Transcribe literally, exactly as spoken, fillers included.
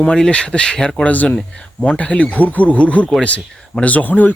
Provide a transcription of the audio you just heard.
কুমারিলের সাথে শেয়ার করার জন্যে মনটা খালি ঘুর ঘুর ঘুর ঘুর করেছে। মানে যখনই ওই।